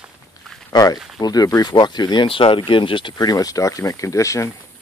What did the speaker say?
All right, we'll do a brief walk through the inside again just to pretty much document condition.